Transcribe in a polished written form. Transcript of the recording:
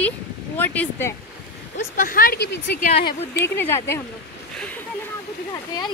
What is that? उस पहाड़ के पीछे क्या है वो देखने जाते हैं हम लोग। उससे पहले मैं आपको दिखाते हैं यार।